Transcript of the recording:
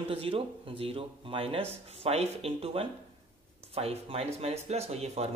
Into 0 0 minus 5 into 1 5 minus minus plus, और ये formula.